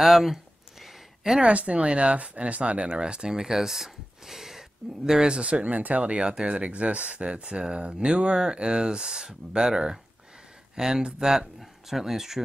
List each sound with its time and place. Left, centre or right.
0.0 s a sound: centre
1.4 s speech: right
5.7 s speech: right; by 12.4 s centre